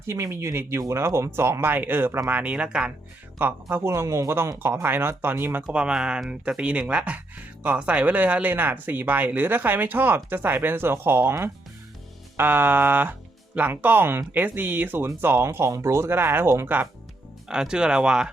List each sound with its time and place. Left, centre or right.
0.1 s speech: right
2.4 s speech: centre
3.3 s speech: right
3.9 s speech: right
5.7 s speech: centre; by 16.7 s right
17.5 s speech: centre